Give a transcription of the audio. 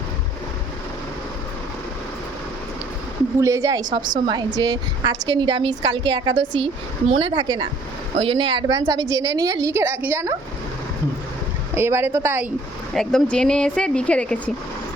ভুলে যাই সব সময় যে আজকে নিরামিষ, কালকে একাদশী, মনে থাকে না। ওই জন্য অ্যাডভান্স আমি জেনে নিয়ে লিখে রাখি, জানো। এবারে তো তাই একদম জেনে এসে লিখে রেখেছি।